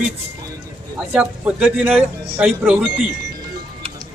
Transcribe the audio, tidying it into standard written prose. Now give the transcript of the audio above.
अशा पद्धतीनं काही प्रवृत्ती.